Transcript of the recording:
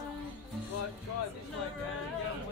Well, try this way.